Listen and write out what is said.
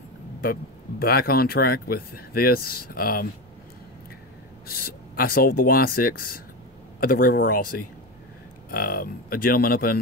But back on track with this. I sold the Y6 of the Rivarossi. A gentleman up in